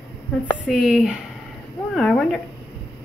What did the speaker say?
Let's see. Wow, I wonder.